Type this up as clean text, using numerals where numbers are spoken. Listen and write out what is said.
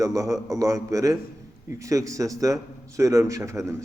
Allahu Ekber'i yüksek sesle söylermiş Efendimiz.